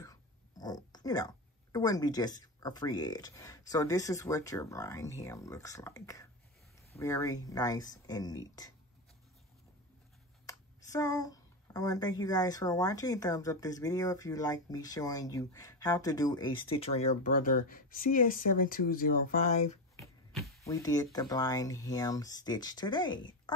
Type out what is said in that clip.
You know, it wouldn't be just a free edge. So this is what your blind hem looks like. Very nice and neat. So I want to thank you guys for watching. Thumbs up this video if you like me showing you how to do a stitch on your Brother CS7205. We did the blind hem stitch today.